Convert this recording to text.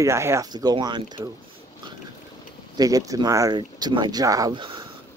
I have to go on to get to my job.